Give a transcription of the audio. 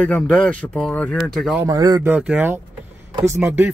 Take them dash apart right here and take all my air duct out. This is my D.